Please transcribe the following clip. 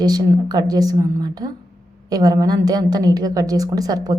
Cut చేస్తున్నాను అనమాట. ఎవరమైనా అంతే, అంత నీట్గా కట్ చేసుకుంటే సరిపోతుంది.